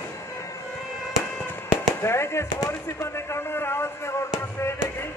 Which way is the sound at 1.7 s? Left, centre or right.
Left.